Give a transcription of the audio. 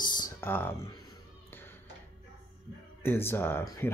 Is you